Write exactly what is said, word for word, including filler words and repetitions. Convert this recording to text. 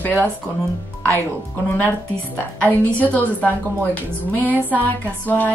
Pedas con un idol, con un artista. Al inicio todos estaban como de que en su mesa, casual.